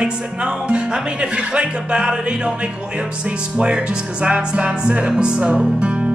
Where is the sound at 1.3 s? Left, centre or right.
Centre.